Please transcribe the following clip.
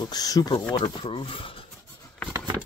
Looks super waterproof.